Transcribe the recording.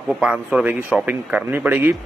आपको 500 रुपए की शॉपिंग करनी पड़ेगी।